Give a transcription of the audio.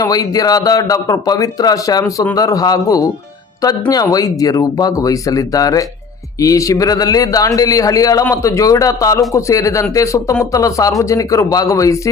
ವೈದ್ಯರಾದ doctor ಪವಿತ್ರ ಶ್ಯಾಮ್ ಸುಂದರ್ ಹಾಗೂ ತಜ್ಞ ವೈದ್ಯರು ಭಾಗವಹಿಸಲಿದ್ದಾರೆ. ಈ ಶಿಬಿರದಲ್ಲಿ ದಾಂಡೇಲಿ, ಹಳಿಯಾಳ ಮತ್ತು ಜೋಯಿಡಾ ತಾಲೂಕು ಸೇರಿದಂತೆ ಸುತ್ತಮುತ್ತಲ ಸಾರ್ವಜನಿಕರು ಭಾಗವಹಿಸಿ.